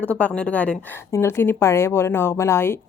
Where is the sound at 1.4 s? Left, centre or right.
Left.